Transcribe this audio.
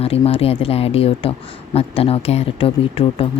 മാറി മാറി അതിൽ ആഡ് ചെയ്യും കേട്ടോ. മത്തനോ ക്യാരറ്റോ ബീട്രൂട്ടോ.